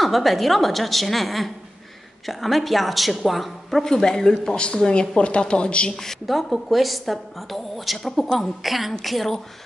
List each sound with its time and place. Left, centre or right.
0.0 s a woman's voice: centre; by 5.9 s left
6.2 s a woman's voice: centre